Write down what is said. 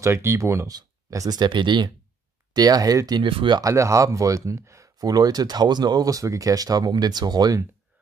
Nostalgiebonus. Es ist der PD. Der Held, den wir früher alle haben wollten, wo Leute tausende Euros für gecasht haben, um den zu rollen.